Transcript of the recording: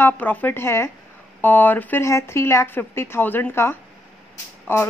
Profit है और फिर है 3,50,000 का, और।